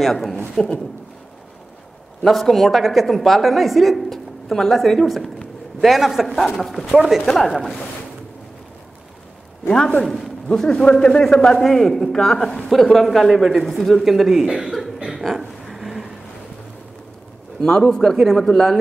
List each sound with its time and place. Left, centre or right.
0.0 s a woman's voice: centre
2.2 s a woman's voice: centre
7.2 s a woman's voice: centre
9.7 s a woman's voice: centre
10.0 s a man's voice: centre
15.1 s a sound: centre
17.6 s a woman's voice: centre